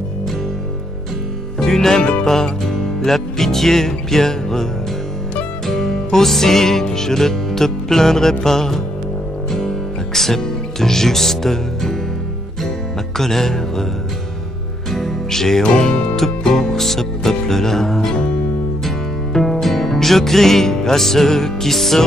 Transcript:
Tu n'aimes pas la pitié, Pierre, aussi je ne te plaindrai pas. Accepte juste ma colère, j'ai honte pour ce peuple-là. Je crie à ceux qui se